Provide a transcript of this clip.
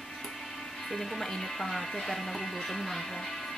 Feeling ko mainit pa nga ito, pero nagugutom na ako.